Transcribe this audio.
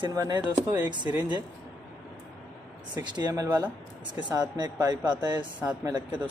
In one है दोस्तों, एक सिरिंज है 60 ml वाला, इसके साथ में एक पाइप आता है साथ में लग के।